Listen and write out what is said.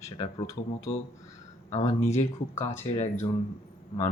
সেটা প্রথমত আমার নিজের খুব কাছের একজন।